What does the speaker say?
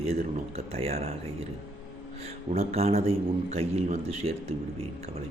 எதிர்நோக்க தயாராக இரு. உனக்கானதை உன் கையில் வந்து சேர்த்து விடுவேன். கவலை.